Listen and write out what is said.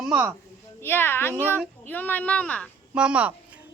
Mama. Yeah, You know me? You're my mama. Mama.